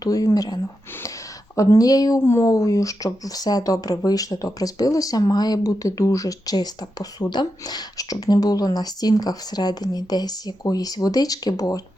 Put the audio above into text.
Готую меренгу. Однією умовою, щоб все добре вийшло, добре збилося, має бути дуже чиста посуда, щоб не було на стінках всередині десь якоїсь водички, бо